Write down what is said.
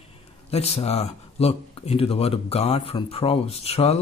Let's look into the Word of God from Proverbs 12.